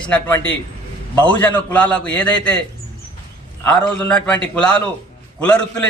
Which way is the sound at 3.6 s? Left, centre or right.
Centre.